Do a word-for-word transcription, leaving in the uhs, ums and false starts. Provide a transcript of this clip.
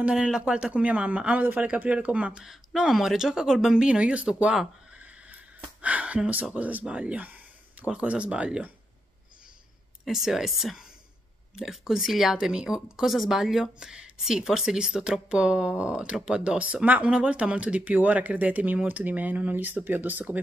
Andare nell'acqua alta con mia mamma, ah, ma devo fare le capriole con mamma. No, amore, gioca col bambino, io sto qua. Non lo so cosa sbaglio. Qualcosa sbaglio. S O S. Consigliatemi, oh, cosa sbaglio? Sì, forse gli sto troppo, troppo addosso, ma una volta molto di più, ora credetemi molto di meno, non gli sto più addosso come